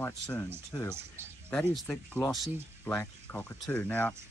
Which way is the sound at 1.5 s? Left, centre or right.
Centre.